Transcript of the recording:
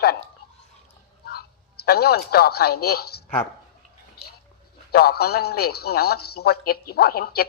ซั่นก็โยนจอบให้ดิ ครับ จอบมันเลขอิหยังมันบ่เจ็ดอีบ่เห็นเจ็ด